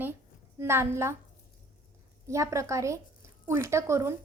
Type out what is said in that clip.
नानला ह्या प्रकारे उलटं करून.